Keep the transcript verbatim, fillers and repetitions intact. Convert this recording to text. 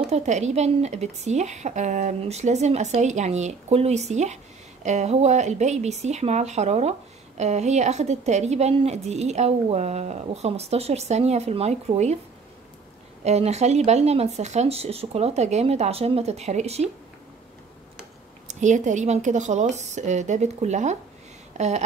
تقريبا بتسيح، مش لازم أسي يعني كله يسيح، هو الباقي بيسيح مع الحرارة. هي اخدت تقريبا دقيقة وخمستاشر ثانية في الميكروويف. نخلي بالنا ما نسخنش الشوكولاتة جامد عشان ما تتحرقش. هي تقريبا كده خلاص دابت كلها.